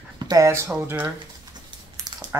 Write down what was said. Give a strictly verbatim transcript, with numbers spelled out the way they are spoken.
Badge holder.